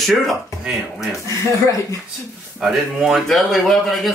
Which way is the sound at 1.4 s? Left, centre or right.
Left.